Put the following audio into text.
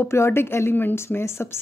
periodic elements में सबसे